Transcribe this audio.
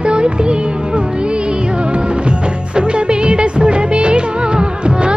ಸುಡಬೇಡ ಸುಡಬೇಡ.